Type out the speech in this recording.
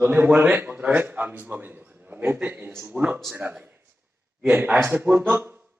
Donde vuelve otra vez al mismo medio. Generalmente N sub 1 será el aire. Bien, a este punto